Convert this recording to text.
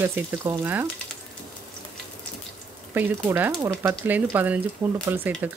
சேர்த்துக்கோங்க. இப்போ இது கூட ஒரு 10லேருந்து 15 பூண்டு பல் சேர்த்துக்கலாம்.